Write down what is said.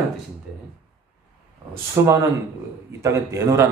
뜻인데 수많은 이 땅에 내노라는.